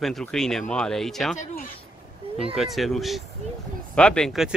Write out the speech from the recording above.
Pentru câine mare aici. Un cățeluș. Vabbè, un cățeluș.